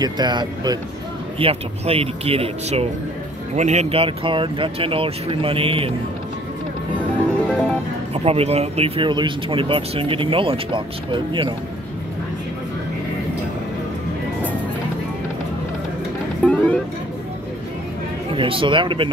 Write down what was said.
Get that, but you have to play to get it. So I went ahead and got a card and got $10 free money, and I'll probably leave here losing 20 bucks and getting no lunchbox, but you know. Okay, so that would have been